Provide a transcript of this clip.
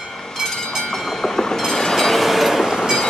(no speech)